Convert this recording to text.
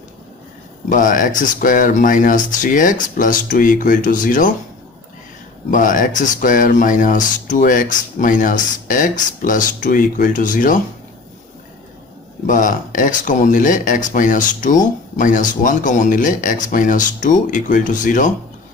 বা x square minus three x plus two equal to zero, বা x square minus two x minus x plus two equal to zero, বা x common নিলে x minus two minus one common নিলে x minus two equal to zero।